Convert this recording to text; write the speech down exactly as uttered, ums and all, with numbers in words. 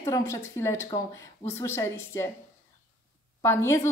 Którą przed chwileczką usłyszeliście. Pan Jezus.